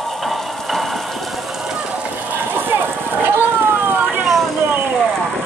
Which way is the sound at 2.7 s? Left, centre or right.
Right.